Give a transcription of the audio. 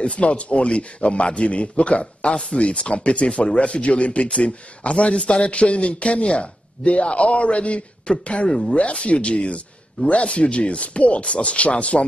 It's not only Mardini. Look at athletes competing for the Refugee Olympic team have already started training in Kenya. They are already preparing refugees. Refugees. Sports has transformed.